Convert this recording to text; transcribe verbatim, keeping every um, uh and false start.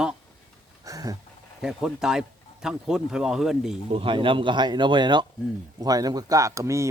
แค่คนตายทั้งคนเพราะว่าเฮือนดี ผู้ให้น้ำก็ให้เนาะพ่อใหญ่เนาะ อืม ผู้ให้น้ำก็กากก็มี.